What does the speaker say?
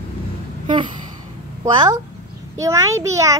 Well, you might be.